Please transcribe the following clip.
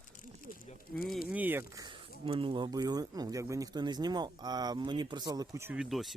Ні, як минулого, бо його, ну, якби ніхто не знімав, а мені прислали кучу відосів.